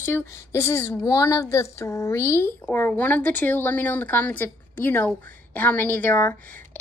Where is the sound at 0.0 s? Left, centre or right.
Left.